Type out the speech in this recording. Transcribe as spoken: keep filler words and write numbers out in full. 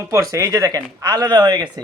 পড়ছে, এই যে দেখেন আলাদা হয়ে গেছে।